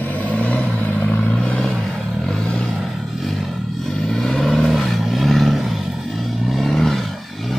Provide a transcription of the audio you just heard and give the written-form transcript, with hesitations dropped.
(no speech)